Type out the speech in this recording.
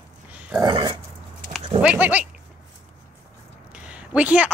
Wait, wait, wait. We can't.